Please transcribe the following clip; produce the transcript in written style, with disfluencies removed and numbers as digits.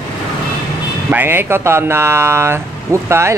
Bạn ấy có tên quốc tế.